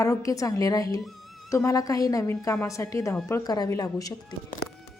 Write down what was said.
आरोग्य चांगले राहील. तुम्हाला काही नवीन कामासाठी धावपळ करावी लागू शकते.